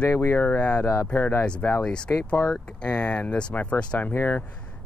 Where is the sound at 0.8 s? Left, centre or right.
Left.